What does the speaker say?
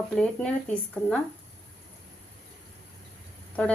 Plate నేను తీసుకుందాం.